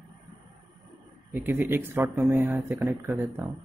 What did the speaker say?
ये किसी एक स्लॉट में मैं यहाँ से कनेक्ट कर देता हूँ।